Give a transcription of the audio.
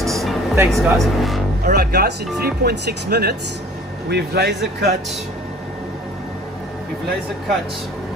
Thanks, guys. All right, guys, in 3.6 minutes, we've laser cut.